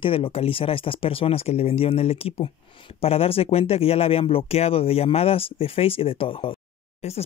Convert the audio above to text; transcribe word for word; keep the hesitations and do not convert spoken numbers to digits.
De localizar a estas personas que le vendieron el equipo, para darse cuenta que ya la habían bloqueado de llamadas, de Face y de todo. Estas